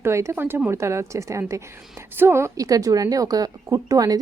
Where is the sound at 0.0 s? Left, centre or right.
Right.